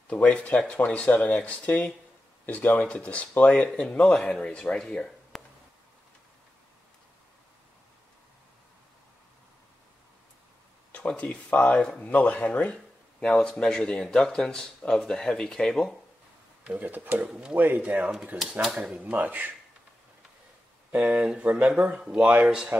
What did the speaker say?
The Wavetek 27XT is going to display it in millihenries right here. 25 millihenry. Now let's measure the inductance of the heavy cable. We'll get to put it way down because it's not going to be much. And remember, wires have